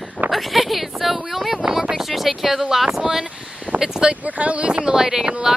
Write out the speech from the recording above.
Okay, so we only have one more picture to take care of. The last one, it's like we're kind of losing the lighting, and the last